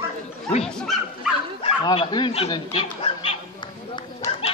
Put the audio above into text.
Oui. Voilà, une pénalité.